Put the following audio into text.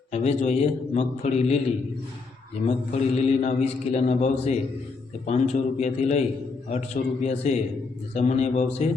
હવે જોઈએ મગફળી લીલી. જે મગફળી લીલીના 20 કિલોના ભાવ છે તે 500 રૂપિયાથી લઈ 800 રૂપિયા છે, જે સામાન્ય ભાવ છે.